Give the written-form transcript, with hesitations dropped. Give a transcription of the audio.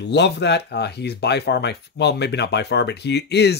Love that. He's by far my, well, maybe not by far, but he is